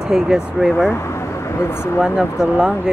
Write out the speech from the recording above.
Tagus River. It's one of the longest.